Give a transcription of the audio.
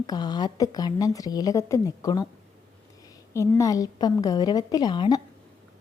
കാത്ത് കണ്ണൻ ശ്രീലകത്ത് നിൽക്കണു. ഇന്നല്പം ഗൗരവത്തിലാണ്.